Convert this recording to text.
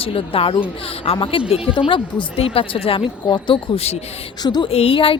ছিল দারুণ। আমাকে দেখে তোমরা বুঝতেই পারছো যে আমি কত খুশি। শুধু এই।